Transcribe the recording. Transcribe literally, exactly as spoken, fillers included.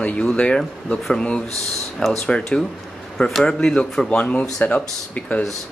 The U layer, look for moves elsewhere too. Preferably look for one move setups because